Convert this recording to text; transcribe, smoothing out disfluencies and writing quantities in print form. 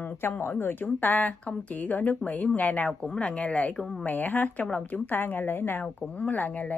Trong mỗi người chúng ta, không chỉ ở nước Mỹ, ngày nào cũng là ngày lễ của mẹ ha. Trong lòng chúng ta ngày lễ nào cũng là ngày lễ.